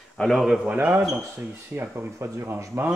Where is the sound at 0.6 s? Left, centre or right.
Right.